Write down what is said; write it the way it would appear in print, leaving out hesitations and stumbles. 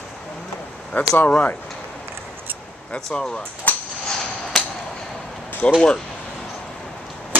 That's all right. That's all right. Go to work.